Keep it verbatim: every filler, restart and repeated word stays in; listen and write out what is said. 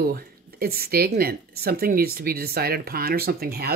It's stagnant. Something needs to be decided upon, or something has.